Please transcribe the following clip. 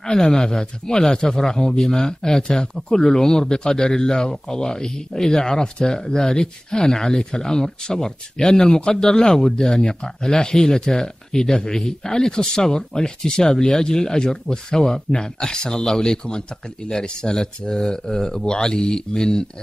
على ما فاتكم ولا تفرحوا بما آتاكم، وكل الأمور بقدر الله وقضائه، فإذا عرفت ذلك هان عليك الأمر، صبرت، لأن المقدر لا بد أن يقع، فلا حيلة في دفعه، فعليك الصبر والاحتساب لأجل الأجر والثواب. نعم. أحسن الله إليكم. أنتقل إلى رسالة أبو علي من